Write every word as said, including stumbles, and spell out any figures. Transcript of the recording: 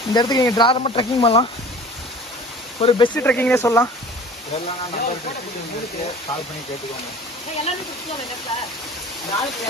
இந்த இடத்துக்கு நீங்கள் தாராளமாக ட்ரெக்கிங் பண்ணலாம். ஒரு பெஸ்ட் ட்ரெக்கிங்னே சொல்லலாம். கால் பண்ணி கேட்டுக்கோங்க.